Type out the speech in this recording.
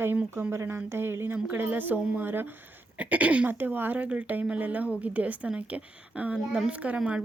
ಕೈ ಮುಕ್ಕೊಂಬರೋಣ ಅಂತ ಹೇಳಿ ನಮ್ಮ ಕಡೆಯೆಲ್ಲ ಸೋಮವಾರ ಮತ್ತು ವಾರಗಳ ಟೈಮಲ್ಲೆಲ್ಲ ಹೋಗಿ ದೇವಸ್ಥಾನಕ್ಕೆ ನಮಸ್ಕಾರ.